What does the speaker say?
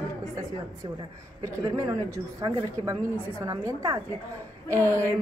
Per questa situazione, perché per me non è giusto, anche perché i bambini si sono ambientati e.